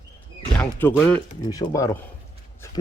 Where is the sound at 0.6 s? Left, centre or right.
Centre.